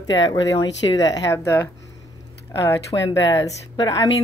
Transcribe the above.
That were the only two that have the twin beds. But I mean,